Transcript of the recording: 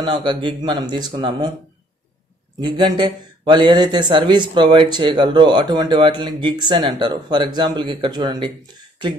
ఒక గిగ్ మనం తీసుకుందాము. గిగ్ అంటే వాళ్ళు ఏదైతే సర్వీస్ ప్రొవైడ్ చేయగలరో అటువంటి వాటిని గిగ్స్ అని అంటారు. ఫర్ ఎగ్జాంపుల్కి ఇక్కడ చూడండి, క్లిక్.